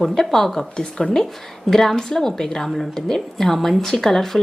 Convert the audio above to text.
ఉంటే పావు కప్పు తీసుకోండి. గ్రామ్స్లో 30 గ్రాములు ఉంటుంది. మంచి కలర్ఫుల్.